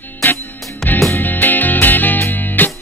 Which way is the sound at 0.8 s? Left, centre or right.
Centre.